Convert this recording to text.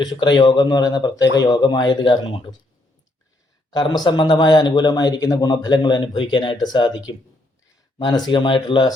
ശുക്രയോഗം എന്ന് പറയുന്ന പ്രത്യേക യോഗമായത് കാരണം കൊണ്ടും കർമ്മസംബന്ധമായ അനുകൂലമായിരിക്കുന്ന ഗുണഫലങ്ങൾ അനുഭവിക്കാനായിട്ട് സാധിക്കും. മാനസികമായിട്ടുള്ള